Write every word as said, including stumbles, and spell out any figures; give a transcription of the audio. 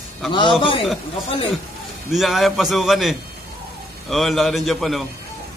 Ang haba eh. Ang kapal eh. Hindi niya kaya pasukan eh. Oh, ang laki ng Japan oh.